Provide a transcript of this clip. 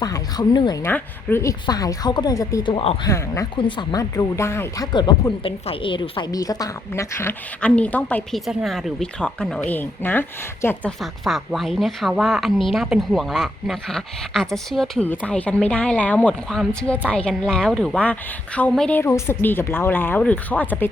ฝ่ายเขาเหนื่อยนะ หรืออีกฝ่ายเขากำลังจะตีตัวออกห่างนะ คุณสามารถรู้ได้ ถ้าเกิดว่าคุณเป็นฝ่าย A หรือฝ่าย B ก็ตามนะคะ อันนี้ต้องไปพิจารณาหรือวิเคราะห์กันเอาเองนะ อยากจะฝากไว้นะคะว่าอันนี้น่าเป็นห่วงแหละนะคะ อาจจะเชื่อถือใจกันไม่ได้แล้ว หมดความเชื่อใจกันแล้ว หรือว่าเขาไม่ได้รู้สึกดีกับเราแล้ว หรือเขาอาจจะไป